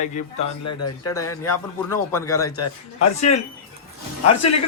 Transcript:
Gift आणलंय, डंटेड आहे आणि आपण पूर्ण ओपन करायचं आहे. हर्षिल, हर्षिल, इकडे.